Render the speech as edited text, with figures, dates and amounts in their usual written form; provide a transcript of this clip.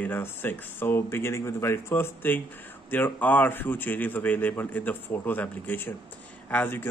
Beta 6. So beginning with the very first thing, there are few changes available in the Photos application. As you can